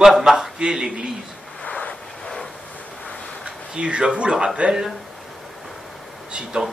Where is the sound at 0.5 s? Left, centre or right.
Centre.